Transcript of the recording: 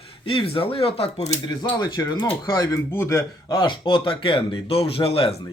І взяли отак, повідрізали черенок, хай він буде аж отакенний, довжелезний.